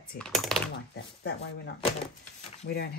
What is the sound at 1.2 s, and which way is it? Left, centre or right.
Speech, left.